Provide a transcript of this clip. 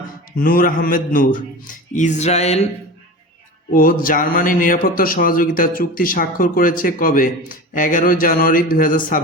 নূর আহমেদ নূর। Israel ও Germany নিরাপত্তা সহযোগিতা চুক্তি স্বাক্ষর করেছে কবে? 11 জানুয়ারি 2026।